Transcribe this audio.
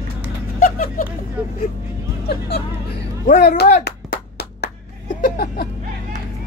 ¡Buena, Rubén!